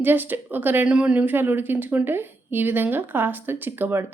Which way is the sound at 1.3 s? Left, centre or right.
Right.